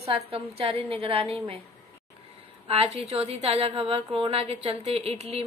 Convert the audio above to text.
कर्मचारी निगरानी में। आज की चौथी ताजा खबर, कोरोना के चलते इटली।